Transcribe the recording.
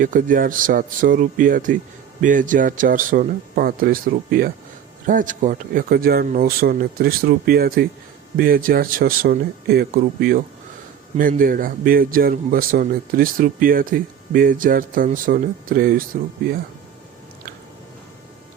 1700 રૂપિયાથી 2435 રૂપિયા. રાજકોટ 1930 રૂપિયાથી 2601 રૂપિયો. મેંદરડા 2230 રૂપિયાથી 2323 રૂપિયા.